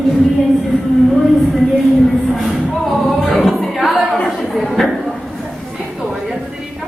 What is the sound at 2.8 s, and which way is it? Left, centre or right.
Music, centre.